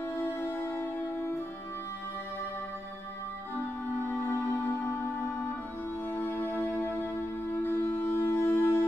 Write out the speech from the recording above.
(no speech)